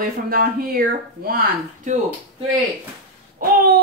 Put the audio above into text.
From down here. 1, 2, 3. Oh!